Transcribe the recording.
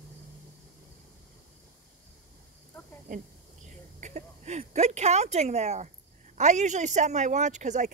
Okay. And good counting there. I usually set my watch because I